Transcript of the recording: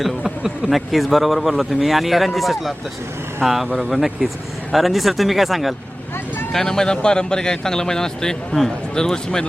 नक्कीच, बरोबर बोललो तुम्ही. आणि रणजित सर? हां, बरोबर, नक्कीच. रणजित सर, तुम्ही काय सांगाल? काय ना, मैदान पारंपरिक आहे, चांगलं मैदान असते. दरवर्षी मैदान.